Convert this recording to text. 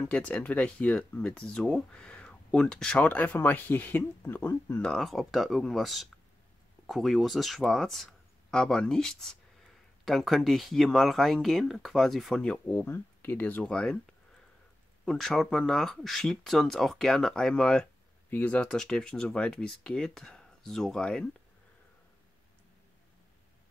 Jetzt entweder hier mit so und schaut einfach mal hier hinten unten nach, ob da irgendwas Kurioses schwarz, aber nichts. Dann könnt ihr hier mal reingehen, quasi von hier oben, geht ihr so rein und schaut mal nach. Schiebt sonst auch gerne einmal, wie gesagt, das Stäbchen so weit wie es geht, so rein.